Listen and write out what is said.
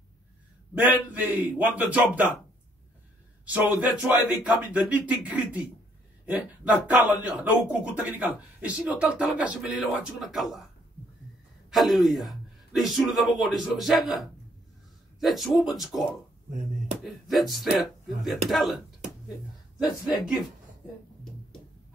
Men, they want the job done. So that's why they come in the nitty-gritty. Na kala, na ukuukutaki ni kala. E sega ni o talatala qase me lai lewa tiko na kala. Hallelujah. Na isulu cava qo, na isulu cava, sega. That's woman's call. That's their talent. That's their gift.